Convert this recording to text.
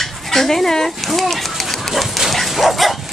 Savannah.